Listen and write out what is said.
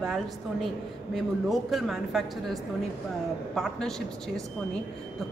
వాల్వ్స్తోని మేము local మ్యానుఫ్యాక్చరర్స్తోని partnerships చేసుకొని.